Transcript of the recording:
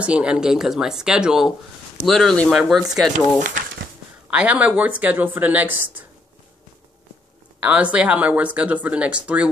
Seeing Endgame because my schedule, literally my work schedule, I have my work schedule for the next, honestly, I have my work schedule for the next 3